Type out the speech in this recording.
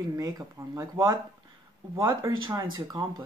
Makeup on? Like, what are you trying to accomplish?